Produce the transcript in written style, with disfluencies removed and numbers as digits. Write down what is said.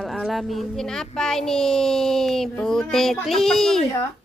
Alamin. Bikin apa ini? Bu Tetli.